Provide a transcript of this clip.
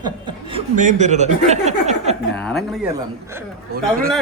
Main തിരുടൻ. ഞാനങ്ങനെ ചെയ്യാറില്ല.